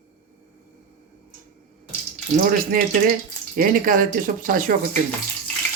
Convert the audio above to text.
ನೋಡಿ ಸ್ನೇಹಿತರೆ, ಎಣ್ಣೆ ಕಾದೈತಿ, ಸ್ವಲ್ಪ ಸಾಸಿವೆ ಹಾಕೋತೀನಿ ರೀ.